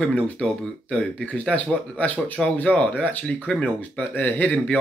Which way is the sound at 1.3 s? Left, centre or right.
Left.